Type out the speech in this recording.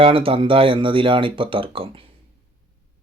ആരാണ് തന്ത എന്നതിലാണിപ്പോൾ തർക്കം.